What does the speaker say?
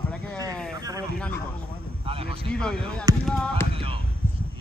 Pero hay que somos los dinámicos. Y les tiro y le doy arriba.